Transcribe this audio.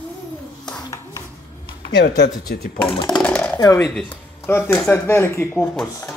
Evo, tata će ti pomoći. Evo vidiš, to ti je sad veliki kupus.